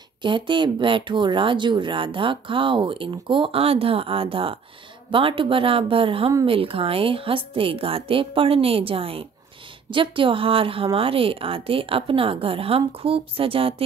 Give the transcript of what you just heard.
कहते बैठो राजू राधा, खाओ इनको आधा आधा। बांट बराबर हम मिल खाएं, हंसते गाते पढ़ने जाएं। जब त्योहार हमारे आते, अपना घर हम खूब सजाते।